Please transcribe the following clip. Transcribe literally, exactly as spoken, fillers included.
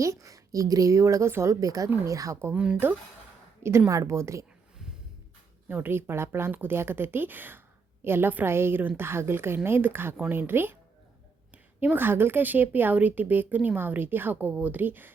ಈ ಗ್ರೇವಿ ಒಳಗೆ ಸ್ವಲ್ಪ ಬೇಕಾದ್ರೆ ನೀವು ನೀರು ಹಾಕೊಂಡು ಇದನ್ನು ಮಾಡ್ಬೋದು ರೀ. ನೋಡಿರಿ, ಈಗ ಪಳ ಪಳ ಅಂತ ಕುದಿಯಾಕತೈತಿ. ಎಲ್ಲ ಫ್ರೈ ಆಗಿರುವಂಥ ಹಾಗಲಕಾಯಿನ ಇದಕ್ಕೆ ಹಾಕೊಂಡೇನಿ ರೀ. ನಿಮಗೆ ಹಾಗಲಕಾಯಿ ಶೇಪ್ ಯಾವ ರೀತಿ ಬೇಕು ನೀವು ಆ ರೀತಿ ಹಾಕೋಬೋದು ರೀ.